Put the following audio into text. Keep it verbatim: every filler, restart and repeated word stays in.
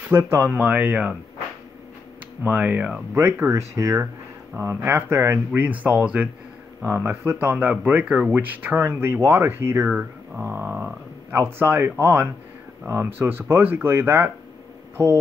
Flipped on my um, my uh, breakers here. Um, after I reinstalled it, um, I flipped on that breaker, which turned the water heater uh, outside on. Um, so supposedly that pulled.